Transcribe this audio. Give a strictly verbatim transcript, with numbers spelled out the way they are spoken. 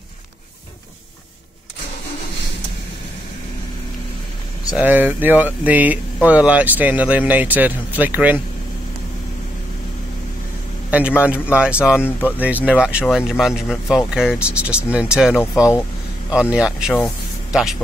So the, the oil light's staying illuminated and flickering. Engine management light's on, but there's no actual engine management fault codes. It's just an internal fault on the actual dashboard.